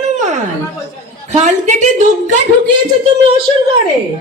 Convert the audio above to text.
মাল, খাল কেটে দুর্গা ঢুকিয়েছো তুমি অসুর ঘরে।